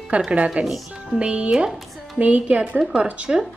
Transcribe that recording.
കർക്കിടകക്കഞ്ഞി. നെയ്ക്കകത്ത് കുറച്ച്